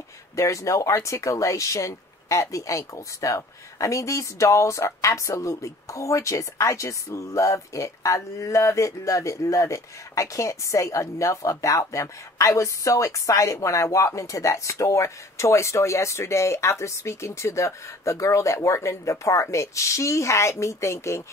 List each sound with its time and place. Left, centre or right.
0.4 s speech: left